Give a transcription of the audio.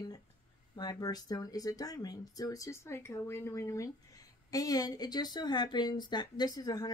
My birthstone is a diamond, so it's just like a win-win-win. And it just so happens that this is 100.